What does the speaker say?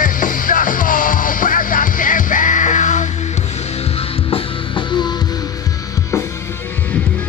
The floor where the bound.